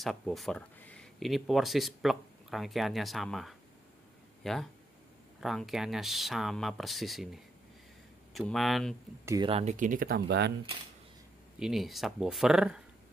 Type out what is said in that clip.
Subwoofer. Ini persis plek, rangkaiannya sama ya, rangkaiannya sama persis ini. Cuman di Ranik ini ketambahan ini subwoofer.